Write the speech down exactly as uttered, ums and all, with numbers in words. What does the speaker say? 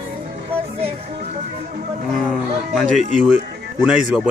Mm, manje iwe unaiziba.